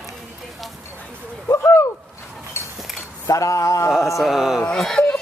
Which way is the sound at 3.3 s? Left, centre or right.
Left.